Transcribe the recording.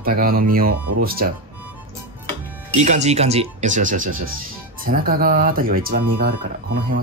片側の身を下ろしちゃう。いい感じいい感じ。よしよしよしよしよし。背中側あたりは一番身があるから、この辺は。